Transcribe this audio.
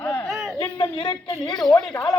இன்னும் இருக்க நீடு ஓடி கால.